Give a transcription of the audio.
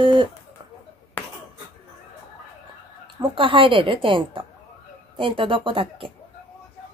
もう一回入れる？テント。テントどこだっけ？